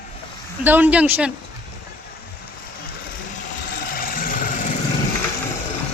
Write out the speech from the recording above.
Daund junction.